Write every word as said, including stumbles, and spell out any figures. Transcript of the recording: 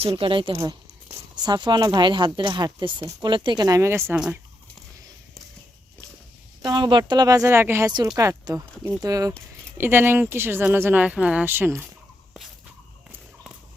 চুল কাটাইতে হয়। সাফওয়ানা ভাইয়ের হাত ধরে হাঁটতেছে, কোলের থেকে নামে গেছে আমার। তো আমাকে বটতলা বাজারে আগে হ্যাঁ চুল কাটতো, কিন্তু ইদানিং কিসের জন্য যেন এখন আর আসে না।